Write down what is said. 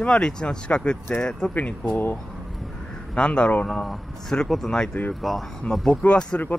101の近くって特にこう、なんだろうな、することないというか、まあ僕はするこ